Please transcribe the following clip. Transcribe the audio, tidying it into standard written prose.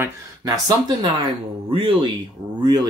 Now, something that I'm really, really